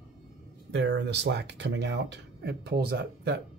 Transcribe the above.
There, the slack coming out. It pulls that.